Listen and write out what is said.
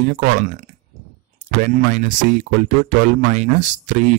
Column. N minus C equal to 12 minus 3.